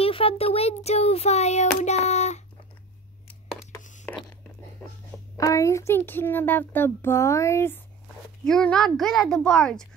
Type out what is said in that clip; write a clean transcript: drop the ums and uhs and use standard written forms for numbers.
You from the window, Viona. Are you thinking about the bars? You're not good at the bars.